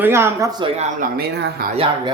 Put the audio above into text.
วยงามครับสวยงามหลังนี้นะฮะหายากแล้ว